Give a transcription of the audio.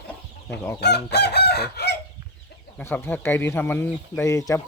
แล้วก็ออกกำลังกายไปนะครับ ถ้าไก่ดีถ้ามันได้จับ